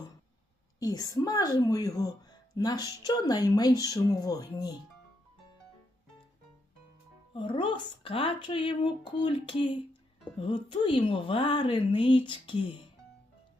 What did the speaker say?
І смажимо його на щонайменшому вогні. Розкачуємо кульки, готуємо варенички.